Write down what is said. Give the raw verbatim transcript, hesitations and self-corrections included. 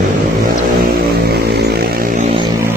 (no speech)